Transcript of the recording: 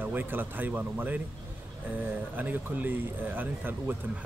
Way kala tahay baan u malayni. Aniga kolley arrintan u wata.